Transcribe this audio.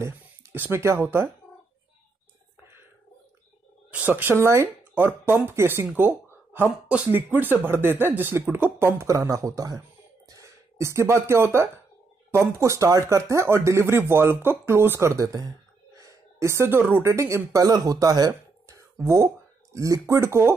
इसमें क्या होता है, सक्शन लाइन और पंप केसिंग को हम उस लिक्विड से भर देते हैं जिस लिक्विड को पंप कराना होता है। इसके बाद क्या होता है, पंप को स्टार्ट करते हैं और डिलीवरी वॉल्व को क्लोज कर देते हैं। इससे जो रोटेटिंग इंपेलर होता है वो लिक्विड को